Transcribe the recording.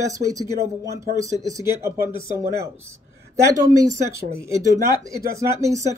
Best way to get over one person is to get up under someone else. That don't mean sexually. It does not mean sexually.